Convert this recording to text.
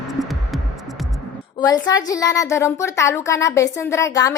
વલસાડ જિલ્લાના ધરમપુર તાલુકાના ભેસંદ્રા ગામે.